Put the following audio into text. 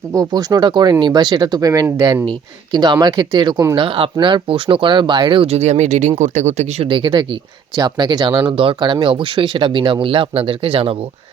প্রশ্নটা করেননি বা সেটা তো পেমেন্ট দেননি। কিন্তু আমার ক্ষেত্রে এরকম না, আপনার প্রশ্ন করার বাইরেও যদি আমি রিডিং করতে করতে কিছু দেখে থাকি যে আপনাকে জানানো দরকার, আমি অবশ্যই সেটা বিনামূল্যে আপনাদেরকে জানাবো।